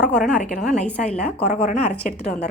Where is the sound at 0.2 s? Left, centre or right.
Left.